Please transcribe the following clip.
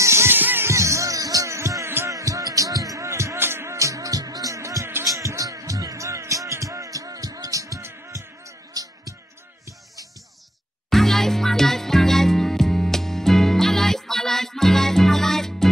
My life, my life, my life. My life, my life, my life, my life.